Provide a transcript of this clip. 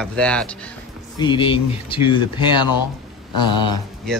Have that feeding to the panel. Yeah,